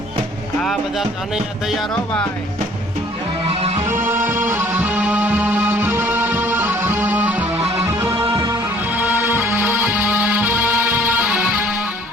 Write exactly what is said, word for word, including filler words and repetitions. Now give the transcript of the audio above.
આ બધા જાનૈયા તૈયાર હો ભાઈ.